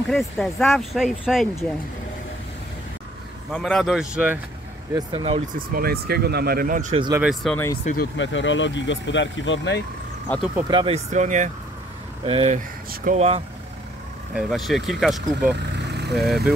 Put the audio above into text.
Chryste, zawsze i wszędzie. Mam radość, że jestem na ulicy Smoleńskiego, na Marymoncie, z lewej strony Instytut Meteorologii i Gospodarki Wodnej, a tu po prawej stronie szkoła, właściwie kilka szkół, bo